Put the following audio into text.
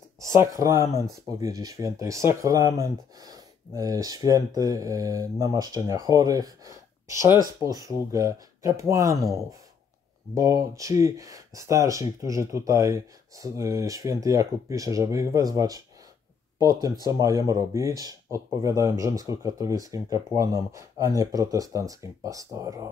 Sakrament spowiedzi świętej, sakrament święty namaszczenia chorych przez posługę kapłanów. Bo ci starsi, którzy tutaj święty Jakub pisze, żeby ich wezwać, po tym, co mają robić, odpowiadają rzymskokatolickim kapłanom, a nie protestanckim pastorom.